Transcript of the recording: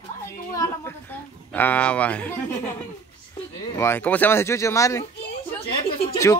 Ah, vaya. Vaya. ¿Cómo se llama ese chucho, Marlene? Chucky.